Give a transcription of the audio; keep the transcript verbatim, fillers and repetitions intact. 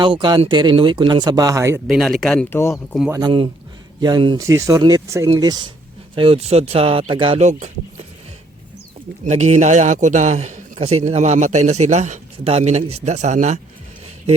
Ako ka-hunter, inuwi ko lang sa bahay at binalikan ito. Kumuha ng yan scissor net sa English, sa yudsod sa Tagalog. Naghihinayang ako na kasi namamatay na sila sa dami ng isda sana.